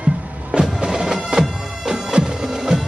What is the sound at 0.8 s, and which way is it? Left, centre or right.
Bagpipes, centre.